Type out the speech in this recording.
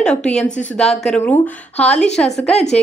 Doctor MC Sudhakar ಅವರು ಹಾಲಿ ಶಾಸಕ J.